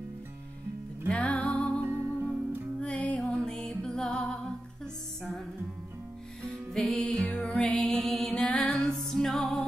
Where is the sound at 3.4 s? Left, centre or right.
Centre.